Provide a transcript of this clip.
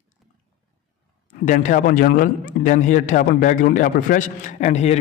Then tap on general, then here tap on background app refresh, and here